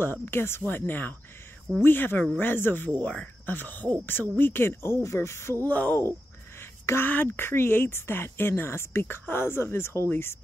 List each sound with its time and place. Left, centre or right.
0.0 s speech: left
5.7 s speech: left
6.6 s a sound: left
7.1 s speech: left